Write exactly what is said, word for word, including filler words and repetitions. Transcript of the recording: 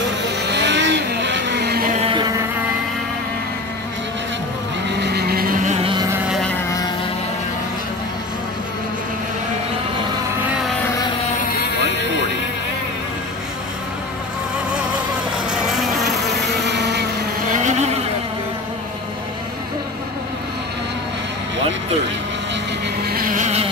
One forty. One thirty.